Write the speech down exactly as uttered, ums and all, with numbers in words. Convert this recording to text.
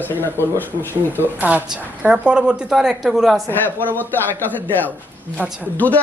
কিনা করবো সীমিত। আচ্ছা কাকা, পরবর্তী তো আর একটা গরু আছে। হ্যাঁ, পরবর্তী আরেকটা আছে দেও। আচ্ছা। দুধে।